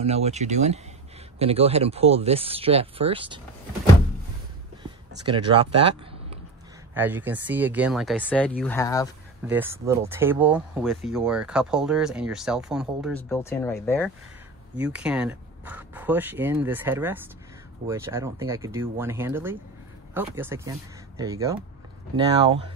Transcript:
Know what you're doing. I'm gonna go ahead and pull this strap first. It's gonna drop that. As you can see, again, like I said, you have this little table with your cup holders and your cell phone holders built in right there. You can push in this headrest, which I don't think I could do one-handedly. Oh, yes, I can. There you go. Now,